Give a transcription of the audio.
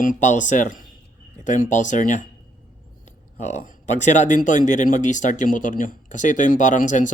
Pulser. Ito yung pulser niya. Oo. Pag sira din to, hindi rin mag-start yung motor nyo. Kasi ito yung parang sensor.